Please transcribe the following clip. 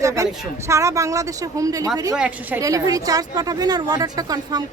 সারা বাংলাদেশে home delivery, delivery charge পাঠাবেন আর অর্ডারটা কনফার্ম।